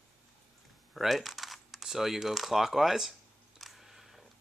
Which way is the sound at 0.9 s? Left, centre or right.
Centre.